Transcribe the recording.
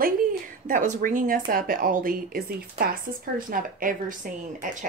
Lady that was ringing us up at Aldi is the fastest person I've ever seen at checkout.